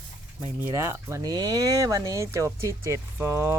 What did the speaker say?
ไม่มีแล้ว วันนี้จบที่7ฟอ